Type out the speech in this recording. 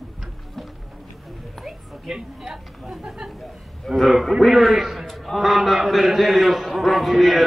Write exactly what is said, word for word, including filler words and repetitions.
Okay. The winner is Hanna Berzelius from Sweden.